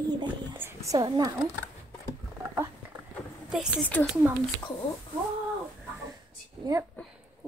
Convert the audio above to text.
So now, this is just Mum's coat. Whoa! Yep.